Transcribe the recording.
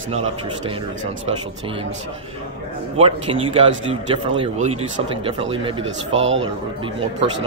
Not up to your standards on special teams. What can you guys do differently, or will you do something differently maybe this fall, or be more personnel?